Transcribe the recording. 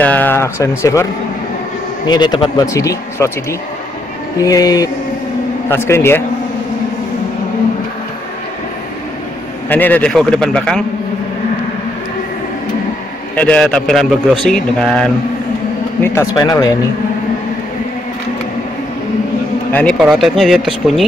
Ada aksen silver. Ini ada tempat buat CD, slot CD. Ini touchscreen dia. Nah, ini ada defogger depan belakang. Ini ada tampilan berglossy dengan ini touch panel ya ini. Nah, ini power outletnya dia tersembunyi.